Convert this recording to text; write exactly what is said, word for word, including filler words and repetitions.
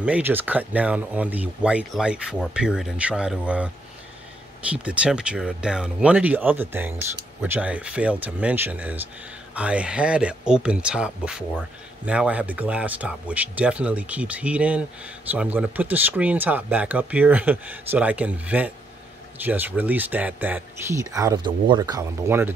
I may just cut down on the white light for a period and try to uh, keep the temperature down. One of the other things which I failed to mention is I had an open top before. Now I have the glass top, which definitely keeps heat in. So I'm gonna put the screen top back up here so that I can vent, just release that, that heat out of the water column. But one of the